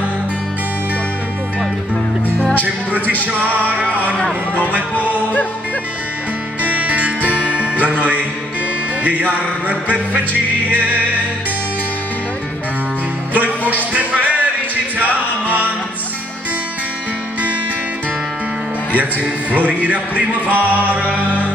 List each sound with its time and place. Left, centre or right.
2.6 s speech: right
3.3 s music: right
4.9 s music: left
6.6 s music: right
9.0 s speech: right
13.3 s music: right
18.9 s speech: right